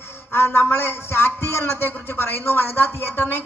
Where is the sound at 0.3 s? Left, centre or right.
Left.